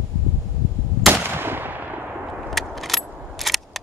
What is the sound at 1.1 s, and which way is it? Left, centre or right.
Gunshot, right.